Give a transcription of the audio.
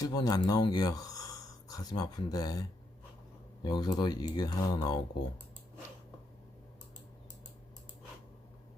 7번이 안 나온 게 가슴 아픈데. 여기서도 이게 하나 나오고.